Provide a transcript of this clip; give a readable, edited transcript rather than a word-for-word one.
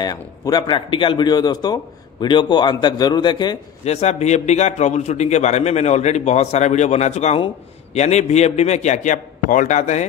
आया हूँ। पूरा प्रैक्टिकल वीडियो है दोस्तों, वीडियो को अंत तक जरूर देखें। जैसा VFD का ट्रबल शूटिंग के बारे में मैंने ऑलरेडी बहुत सारा वीडियो बना चुका हूँ, यानी VFD में क्या क्या फॉल्ट आते हैं।